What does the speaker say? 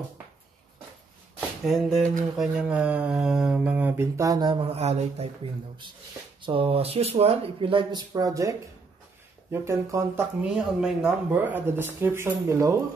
And then yung kanyang mga bintana, mga alloy type windows. So as usual, if you like this project, you can contact me on my number at the description below.